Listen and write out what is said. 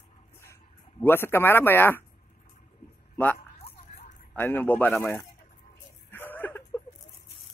Gua set kamera, Mbak ya. Mbak. Ini Boba namanya.